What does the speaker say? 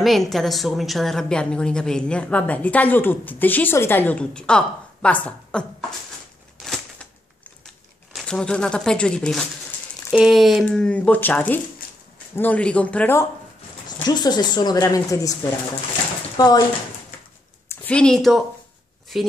Veramente adesso comincio ad arrabbiarmi con i capelli, eh. Vabbè, li taglio tutti, deciso, li taglio tutti. Oh, basta. Oh. Sono tornata peggio di prima. Bocciati, non li ricomprerò, giusto se sono veramente disperata. Poi, finito.